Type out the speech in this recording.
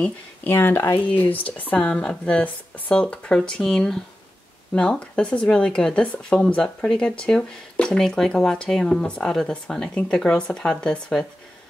And I used some of this Silk Protein milk. This is really good. This foams up pretty good too to make like a latte. I'm almost out of this one. I think the girls have had this with